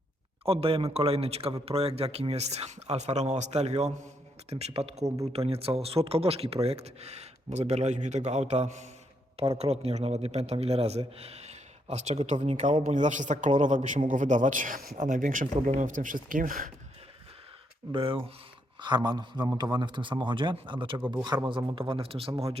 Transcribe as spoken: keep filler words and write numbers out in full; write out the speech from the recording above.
Oddajemy kolejny ciekawy projekt, jakim jest Alfa Romeo Stelvio. W tym przypadku był to nieco słodko-gorzki projekt, bo zabieraliśmy się tego auta parokrotnie, już nawet nie pamiętam ile razy. A z czego to wynikało? Bo nie zawsze jest tak kolorowo, jakby się mogło wydawać. A największym problemem w tym wszystkim był Harman zamontowany w tym samochodzie. A dlaczego był Harman zamontowany w tym samochodzie?